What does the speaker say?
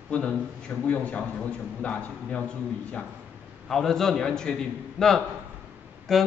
不能全部用小写或全部大写，一定要注意一下。好了之后你按确定，那跟。